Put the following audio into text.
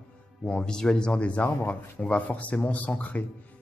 ou en visualisant des arbres, on va forcément s'ancrer.